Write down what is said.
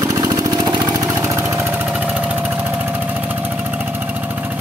(no speech)